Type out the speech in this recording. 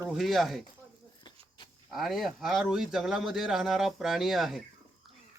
रोही आहे आणि हा रोही जंगलामध्ये राहणारा प्राणी आहे.